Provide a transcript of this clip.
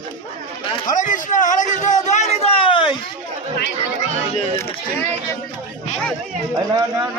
হরে কৃষ্ণ হরে কৃষ্ণ, জয় নিতাই। না না।